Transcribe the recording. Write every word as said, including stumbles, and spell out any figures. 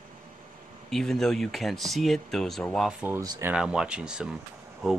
Even though you can't see it, those are waffles, and I'm watching some